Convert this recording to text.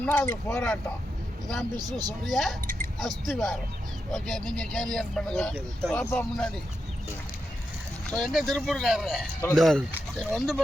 அது போராட்டம். இதுதான் பிஸ்னஸுடைய அஸ்திவாரம். ஓகே, நீங்கள் கேரியர் பண்ணுங்க. வாப்பா முன்னாடி. ஸோ எங்கே திருப்பூர்காரரு? சரி வந்து.